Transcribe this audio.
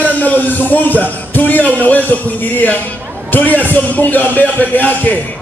Ninazozizungumza, Tulia unaweza kuingilia. Tulia sio mbunge wa Mbeya peke yake.